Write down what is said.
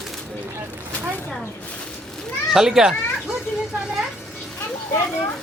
শালিকা।